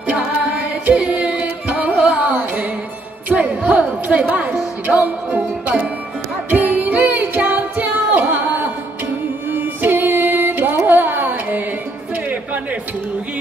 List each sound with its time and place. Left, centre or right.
0.5 s carnatic music: right
3.3 s music: right
10.9 s a sound: right